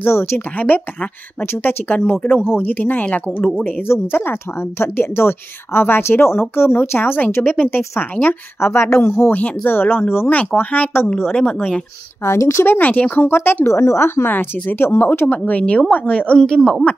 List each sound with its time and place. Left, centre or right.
0.0 s a woman's voice: left
3.8 s a woman's voice: left
9.3 s speech: left
12.3 s speech: left
12.6 s a woman's voice: left; by 16.8 s centre